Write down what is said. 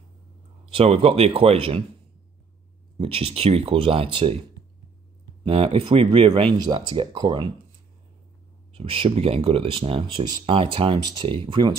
So we've got the equation, which is Q equals IT. Now, if we rearrange that to get current, so we should be getting good at this now. So it's I times T. If we want